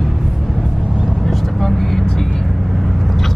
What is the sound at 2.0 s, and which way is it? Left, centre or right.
Vehicle, left.